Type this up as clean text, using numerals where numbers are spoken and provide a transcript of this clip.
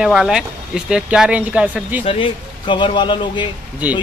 वाला है। इस क्या रेंज का है सर जी? सर ये कवर वाला लोगे जी। तो।